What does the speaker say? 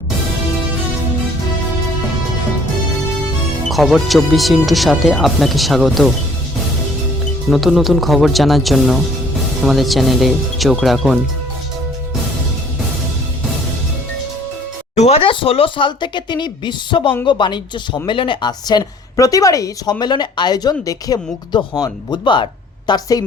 খবর 24 ইন্টুর সাথে আপনাকে স্বাগত। নতুন নতুন খবর জানার জন্য আমাদের চ্যানেলে চোখ রাখুন। 2016 সাল থেকে তিনি বিশ্ববঙ্গ বাণিজ্য সম্মেলনে আসছেন। প্রতিবারই সম্মেলনে আয়োজন দেখে মুগ্ধ হন। বুধবার তার সেই